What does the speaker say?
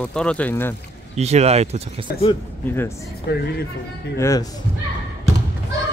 떨어져 있는 이실라에 도착했어요. Good. Yes. It's very beautiful here. Yes.